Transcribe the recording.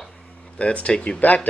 Let's take you back